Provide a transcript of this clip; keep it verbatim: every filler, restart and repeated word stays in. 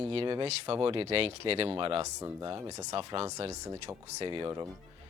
yirmi beş favori renklerim var aslında. Mesela safran sarısını çok seviyorum.